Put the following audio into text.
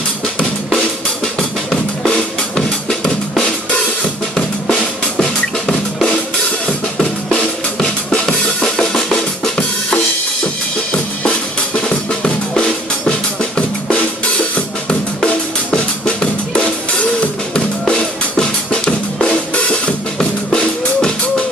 (no speech)